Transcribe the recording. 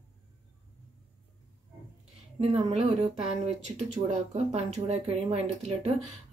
ഇനി നമ്മൾ ഒരു പാൻ വെച്ചിട്ട് ചൂടാക്കുക. പാൻ ചൂടാക്കി കഴിയുമ്പോൾ അതിന്റെ അകത്തിലോട്ട്